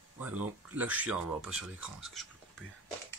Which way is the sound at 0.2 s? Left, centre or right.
Centre.